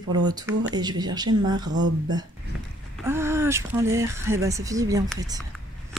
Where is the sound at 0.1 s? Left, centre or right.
Centre.